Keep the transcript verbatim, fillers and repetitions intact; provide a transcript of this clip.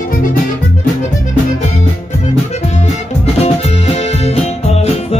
Al